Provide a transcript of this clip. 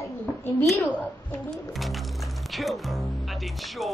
Lagi. Tim biru, tim biru. Kill them and ensure.